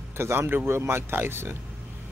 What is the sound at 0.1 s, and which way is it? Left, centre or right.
Speech, right.